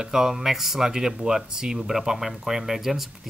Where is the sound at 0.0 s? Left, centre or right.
Centre.